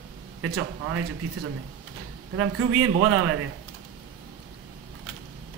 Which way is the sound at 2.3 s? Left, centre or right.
Right.